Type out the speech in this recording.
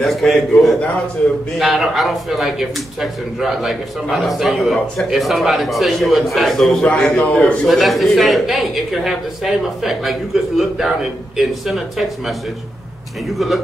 That's when it goes down to being. Now, I don't feel like if you text and drive, like if somebody send you a text, text, social media, but that's the same thing. It can have the same effect. Like you could look down and send a text message, and you could look.